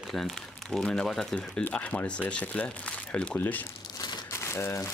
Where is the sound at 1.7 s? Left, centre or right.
Left.